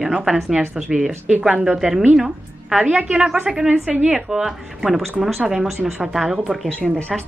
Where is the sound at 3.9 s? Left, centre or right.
Right.